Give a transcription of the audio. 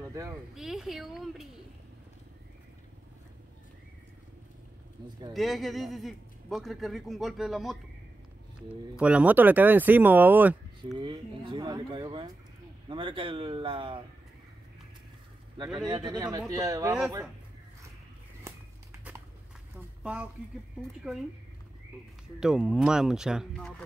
Los dedos. Dije, hombre. Deje, dice, si vos crees que rico un golpe de la moto. Sí. Pues la moto le cayó encima, babos. Sí, encima le cayó, pues. No mire que la canilla tenía metida debajo, pues. Tampao aquí, qué puchica ahí. Toma, mucha.